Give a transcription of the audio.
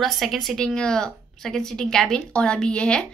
पूरा second sitting cabin. और अभी ये है।